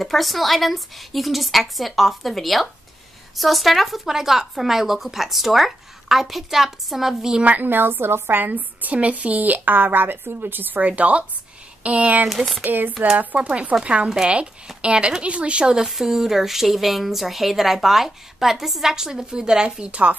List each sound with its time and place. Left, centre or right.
0.0 s speech: centre
7.4 s a woman's voice: right
10.9 s speech: right
12.3 s speech: centre
12.6 s a woman's voice: right